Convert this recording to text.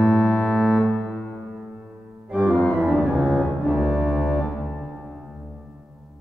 (no speech)